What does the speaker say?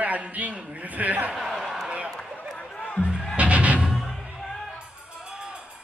Anjing gitu ya.